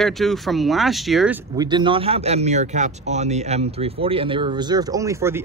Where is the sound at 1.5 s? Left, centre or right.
Centre.